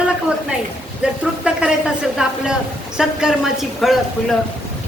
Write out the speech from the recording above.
होत नाही. जर तृप्त करायचं असेल तर आपलं सत्कर्माची फळं फुलं.